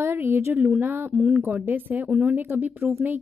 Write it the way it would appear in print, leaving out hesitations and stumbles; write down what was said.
पर ये जो Luna moon goddess है उन्होंने कभी प्रूव नहीं।